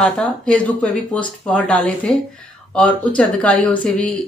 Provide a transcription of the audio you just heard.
था, फेसबुक पे भी पोस्ट बहुत डाले थे और उच्च अधिकारियों से भी।